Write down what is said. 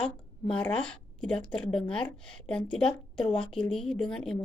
marah, tidak terdengar, dan tidak terwakili dengan emosi.